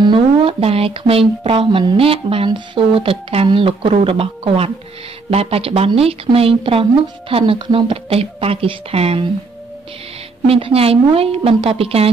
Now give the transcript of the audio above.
ណួរដែលក្មេងប្រុសម្នាក់បានសួរទៅកាន់លោកគ្រូរបស់គាត់ ដែលបច្ចុប្បន្ននេះក្មេងប្រុសនោះស្ថិតនៅក្នុងប្រទេសប៉ាគីស្ថាន។ មានថ្ងៃមួយបន្ទាប់ពីការ